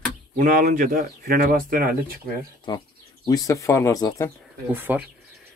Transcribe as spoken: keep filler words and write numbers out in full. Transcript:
Bunu alınca da frene bastığın halde çıkmıyor. Tamam. Bu ise farlar zaten. Evet. Bu far.